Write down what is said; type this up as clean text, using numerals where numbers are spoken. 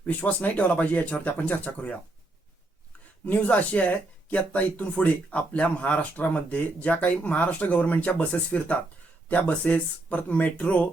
विश्वास नाही ठेवला पाहिजे, याच्यावरती आपण चर्चा करूया. न्यूज अशी आहे की आता इथून पुढे आपल्या महाराष्ट्रामध्ये ज्या काही महाराष्ट्र गव्हर्नमेंटच्या बसेस फिरतात, त्या बसेस, परत मेट्रो.